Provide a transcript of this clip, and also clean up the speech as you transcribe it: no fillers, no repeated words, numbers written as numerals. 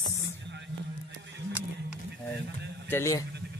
चलिए।